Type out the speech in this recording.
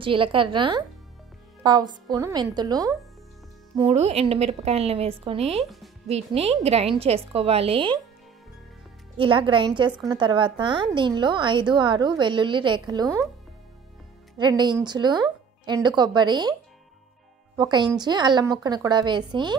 జీలకర్ర, పావు స్పూను మెంతులు, 3 ఎండుమిరపకాయలను వేసుకొని వీటిని గ్రైండ్ చేసుకోవాలి. ఇలా గ్రైండ్ చేసుకున్న తర్వాత దీనిలో 5-6 వెల్లుల్లి రేఖలు, 2 ఇంచులు ఎండు కొబ్బరి, 1 ఇంచు అల్లం ముక్కను కూడా వేసి.